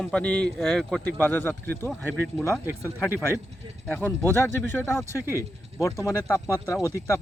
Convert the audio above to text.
Company কর্তৃক বাজারজাতকৃত hybrid মূলা XL 35। এখন বোঝার যে বিষয়টা হচ্ছে কি, বর্তমানে তাপমাত্রা অধিক।